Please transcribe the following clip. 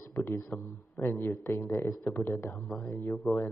Buddhism, and you think that is the Buddha Dhamma, and you go and